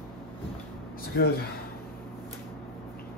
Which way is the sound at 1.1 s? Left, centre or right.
Left.